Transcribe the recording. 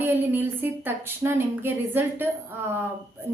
ನಿಲ್ಲಿಸಿದ ತಕ್ಷಣ ನಿಮಗೆ ರಿಸಲ್ಟ್.